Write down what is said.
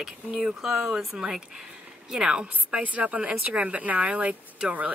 New clothes and like, you know, spice it up on the Instagram, but now I like don't really.